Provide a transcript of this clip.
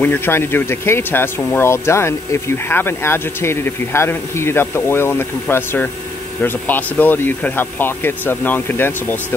When you're trying to do a decay test, when we're all done, if you haven't agitated, if you haven't heated up the oil in the compressor, there's a possibility you could have pockets of non-condensable still